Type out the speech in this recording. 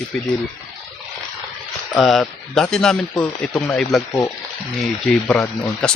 Fidel. At dati namin po itong na-vlog po ni J. Brad noon. Kaso